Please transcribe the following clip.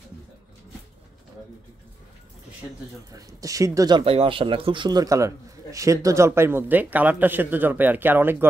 সিদ্ধ জলপাই, মাশাআল্লাহ খুব সুন্দর কালার, সেদ্ধ জলপাইয়ের মধ্যে কালারটা সেদ্ধ জলপাই আর কি, আর অনেক।